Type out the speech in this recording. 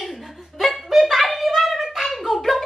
Betadine di mana Betadine? Goblok.